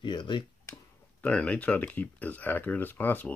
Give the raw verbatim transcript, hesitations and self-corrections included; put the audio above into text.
Yeah, they, darn, they tried to keep as accurate as possible.